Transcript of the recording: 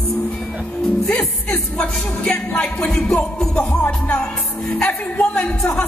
This is what you get like when you go through the hard knocks. Every woman to her.